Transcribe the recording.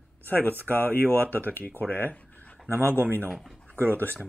最後使い終わった時、これ、生ゴミの袋としても。